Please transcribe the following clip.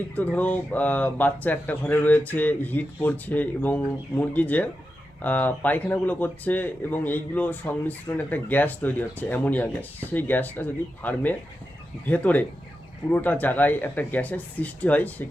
তো ধরো বাচ্চা একটা ঘরে রয়েছে, হিট পড়ছে এবং মুরগি যে পায়খানাগুলো করছে এবং এইগুলো সংমিশ্রণে একটা গ্যাস তৈরি হচ্ছে, অ্যামোনিয়া গ্যাস। সেই গ্যাসটা যদি ফার্মে ভেতরে পুরোটা জায়গায় একটা গ্যাসের সৃষ্টি হয়, সে